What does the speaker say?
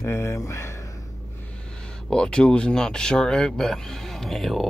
A lot of tools and that to sort out, but hey,